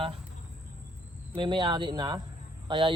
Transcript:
May may-ari na. Kaya.